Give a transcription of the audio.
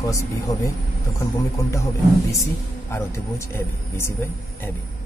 Cos B হবে, তখন ভূমি কোনটা হবে? বিসি আর অতিভুজ AB, BC by AB.